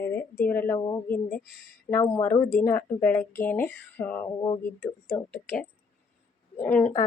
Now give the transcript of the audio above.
ಇದೆ. ದೇವರೆಲ್ಲ ಹೋಗಿಂದೆ ನಾವು ಮರುದಿನ ಬೆಳಗ್ಗೆಯೇ ಹೋಗಿದ್ದು ತೋಟಕ್ಕೆ.